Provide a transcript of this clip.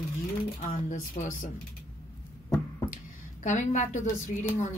You and this person. Coming back to this reading on